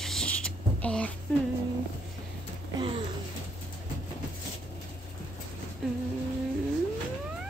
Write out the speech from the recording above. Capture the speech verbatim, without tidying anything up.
F. Mm. Mm.